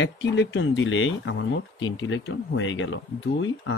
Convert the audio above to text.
একটি ইলেকট্রন দিলেই আমার মোট তিনটি ইলেকট্রন হয়ে গেল। 2।